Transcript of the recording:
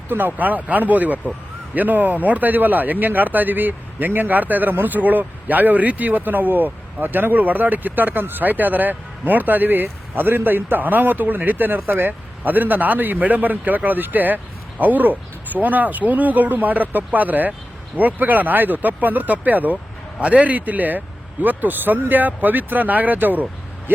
ನಾವು ಕಾಣ್ಬೋದು. ಇವತ್ತು ಏನು ನೋಡ್ತಾ ಇದೀವಲ್ಲ, ಹೆಂಗ್ ಹೆಂಗ್ ಆಡ್ತಾ ಇದೀವಿ, ಹೆಂಗ್ ಹೆಂಗ್ ಆಡ್ತಾ ಇದಾರೆ ಮನುಷ್ಯರುಗಳು, ಯಾವ್ಯಾವ ರೀತಿ ಇವತ್ತು ನಾವು ಜನಗಳು ಹೊಡೆದಾಡಿ ಕಿತ್ತಾಡ್ಕೊಂಡು ಸಾಯ್ತಾ ಇದಾರೆ ನೋಡ್ತಾ ಇದೀವಿ. ಅದರಿಂದ ಇಂಥ ಅನಾಹುತಗಳು ನಡೀತಾನೆ ಇರ್ತವೆ. ಅದರಿಂದ ನಾನು ಈ ಮೇಡಮ್ ಅವ್ರನ್ನ ಕೇಳ್ಕೊಳ್ಳೋದಿಷ್ಟೇ, ಅವರು ಸೋನು ಗೌಡು ಮಾಡಿರೋ ತಪ್ಪಾದ್ರೆ ಒಪ್ಪಿಕೊಳ್ಳೋಣ, ಇದು ತಪ್ಪಂದ್ರೆ ತಪ್ಪೇ ಅದು. ಅದೇ ರೀತಿಲೇ ಇವತ್ತು ಸಂಧ್ಯಾ ಪವಿತ್ರ ನಾಗರಾಜ್ ಅವರು.